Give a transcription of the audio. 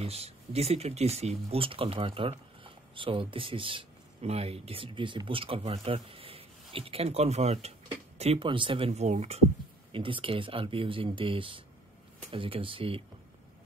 Is DC to DC boost converter. So this is my DC to DC boost converter. It can convert 3.7 volt. In this case, I'll be using this, as you can see.